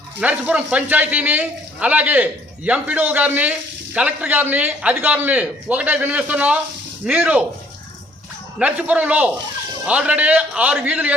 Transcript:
నర్సీపురం పంచాయతీని అలాగే ఎంపీడీఓ గారిని, కలెక్టర్ గారిని, అధికారుల్ని ఒకటే వినిపిస్తున్నాం. మీరు నర్సీపురంలో ఆల్రెడీ 6 వీధులు.